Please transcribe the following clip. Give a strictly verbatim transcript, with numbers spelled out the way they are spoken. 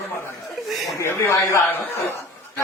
எப்படி வாங்கிதான் ஆகணும்.